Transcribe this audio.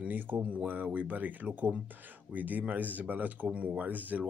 يهنيكم ويبارك لكم ويديم عز بلدكم وعز.